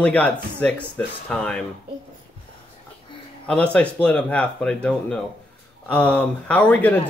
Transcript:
Only got 6 this time. Unless I split them half, but I don't know. How are we gonna